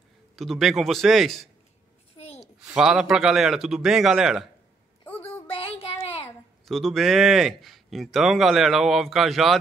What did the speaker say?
Tudo bem com vocês? Sim. Fala pra galera, tudo bem, galera? Tudo bem, galera. Tudo bem. Então, galera, o Alvo Cajado.